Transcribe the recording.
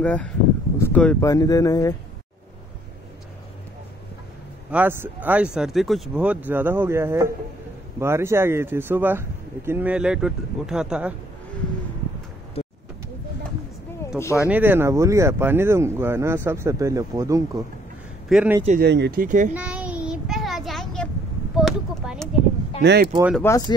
उसको भी पानी देना है। आज सर्दी कुछ बहुत ज़्यादा हो गया है, बारिश आ गई थी सुबह, लेकिन मैं लेट उठा था तो पानी देना भूल गया। पानी दूंगा ना सबसे पहले पौधों को, फिर नीचे जाएंगे, ठीक है? नहीं, पहला जाएंगे पौधों को पानी देने। नहीं, बस।